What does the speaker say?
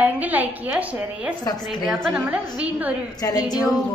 എങ്കിൽ ലൈക്ക് ചെയ്യുക, ഷെയർ ചെയ്യുക, സബ്സ്ക്രൈബ് ചെയ്യുക. അപ്പൊ നമ്മൾ വീണ്ടും ഒരു വീഡിയോ.